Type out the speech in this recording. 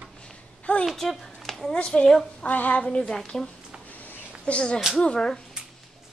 Hello YouTube. In this video, I have a new vacuum. This is a Hoover.